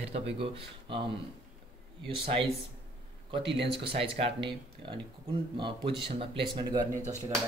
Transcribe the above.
तपाईँको यो साइज कति लेन्सको साइज काट्ने अनि कुन पोजिसनमा प्लेसमेन्ट गर्ने, जसले गर्दा।